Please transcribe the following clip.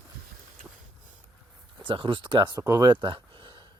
Це хрустке, соковите.